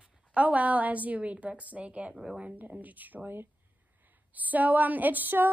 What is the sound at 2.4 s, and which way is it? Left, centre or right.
A woman's voice, right.